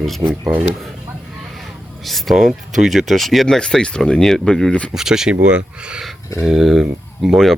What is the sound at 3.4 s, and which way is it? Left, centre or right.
Speech, centre.